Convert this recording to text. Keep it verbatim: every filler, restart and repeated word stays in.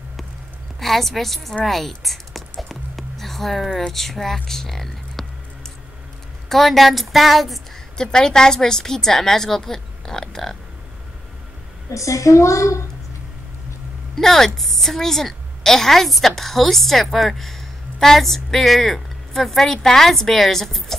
Fazbear's Fright. The horror attraction. Going down to Faz to Freddy Fazbear's Pizza. I might as well put what the. The second one? No, it's some reason it has the poster for Fazbear for Freddy Fazbear's.